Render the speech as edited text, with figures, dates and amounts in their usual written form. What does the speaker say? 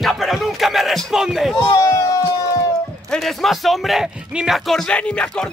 Pero nunca me responde. ¿Eres más hombre? Ni me acordé, ni me acordé.